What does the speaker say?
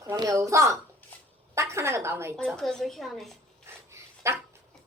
그러면 우선 딱 하나가 남아있죠. 그래도 시원해. 딱.